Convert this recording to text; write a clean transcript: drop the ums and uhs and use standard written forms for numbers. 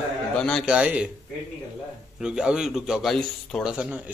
बना क्या है ये? पेट निकल रहा है। रुक, अभी रुक जाओ गाइस, थोड़ा सा ना।